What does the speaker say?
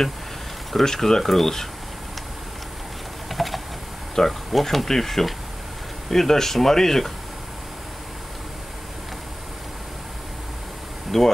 Крышечка закрылась. Так, в общем-то и все. И дальше саморезик. Два.